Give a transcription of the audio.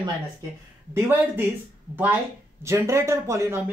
Minus k. Divide this by generator polynomial.